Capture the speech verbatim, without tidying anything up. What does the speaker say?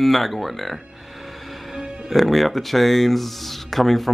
Not going there. And we have the chains coming from